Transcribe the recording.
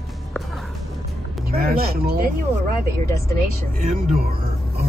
Turn left, then you will arrive at your destination. Indoor.